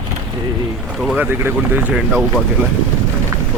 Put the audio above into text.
तो बघा, तिकडे कोणतरी झेंडा उभा केलाय.